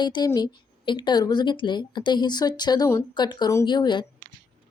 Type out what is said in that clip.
इथे मी एक टरबूज घेतले. आता हे स्वच्छ धुवून कट करून घेऊयात.